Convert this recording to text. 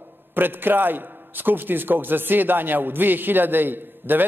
pred kraj skupštinskog zasjedanja u 2019.